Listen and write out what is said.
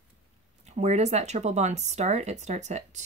Where does that triple bond start? It starts at